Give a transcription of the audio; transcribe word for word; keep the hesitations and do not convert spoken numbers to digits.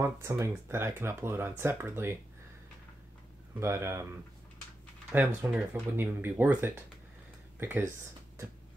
Want something that I can upload on separately, but um, I almost wonder if it wouldn't even be worth it, because to